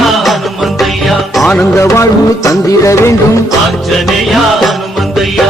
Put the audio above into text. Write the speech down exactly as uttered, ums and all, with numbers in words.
ஹனுமந்தையா. ஆனந்த வாழ்வு தந்திட வேண்டும். ஆஞ்சநேயா ஹனுமந்தையா.